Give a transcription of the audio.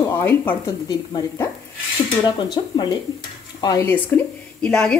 Oil పడుతుంది దీనికి మరింత. చుట్టూరా కొంచెం మళ్ళీ ఆయిల్ వేసుకుని ఇలాగే.